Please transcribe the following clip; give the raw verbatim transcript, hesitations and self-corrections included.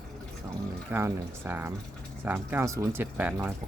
สองหนึ่งเก้าหนึ่งสามสามเก้าศูนย์เจ็ดแปดน้อย